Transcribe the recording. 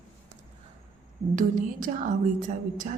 दुनियेच्या आवडीचा विचार.